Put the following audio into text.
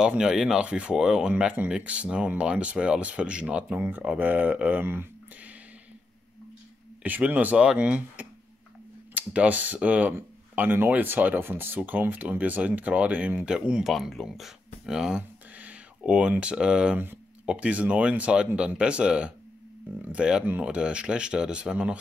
Schlafen ja eh nach wie vor und merken nichts, ne, und meinen, das wäre ja alles völlig in Ordnung. Aber ich will nur sagen, dass eine neue Zeit auf uns zukommt und wir sind gerade in der Umwandlung. Ja? Und ob diese neuen Zeiten dann besser werden oder schlechter, das werden wir noch